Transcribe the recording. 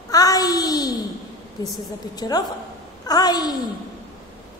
Eye. This is a picture of eye.